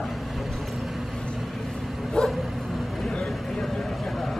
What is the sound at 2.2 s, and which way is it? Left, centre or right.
Bow-wow, centre.